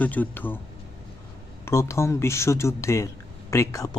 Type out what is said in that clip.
যুদ্ধ। প্রথম বিশ্বযুদ্ধের প্রেক্ষাপট।